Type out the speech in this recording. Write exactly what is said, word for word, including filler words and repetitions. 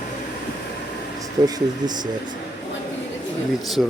сто шістдесят. Міцур.